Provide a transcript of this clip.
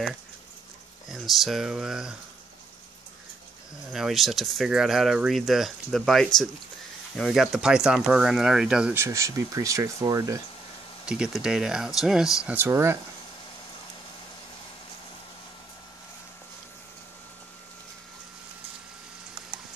And so now we just have to figure out how to read the bytes. You know, we got the Python program that already does it, so it should be pretty straightforward to get the data out. So anyways, that's where we're at.